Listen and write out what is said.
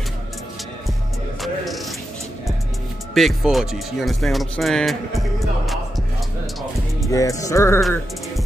Big Forgies, you understand what I'm saying? Yes, sir.